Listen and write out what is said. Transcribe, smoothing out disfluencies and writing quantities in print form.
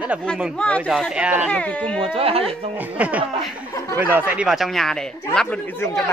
Rất là vui mừng. Bây giờ sẽ đi vào trong nhà để lắp luôn cái giường cho.